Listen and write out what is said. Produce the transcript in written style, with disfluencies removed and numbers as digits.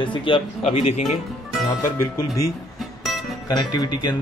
जैसे कि आप अभी देखेंगे यहाँ पर बिल्कुल भी कनेक्टिविटी के अंदर।